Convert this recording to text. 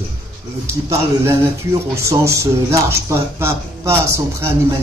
Qui parle de la nature au sens large, pas centré animalier.